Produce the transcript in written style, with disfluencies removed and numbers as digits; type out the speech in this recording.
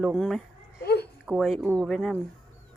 หลงไหม กวยอูไปนำ